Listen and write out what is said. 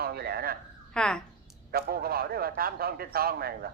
อยู่แล้วนะ ค่ะ กระปูกระบอกด้วยว่า3272แม่นบ่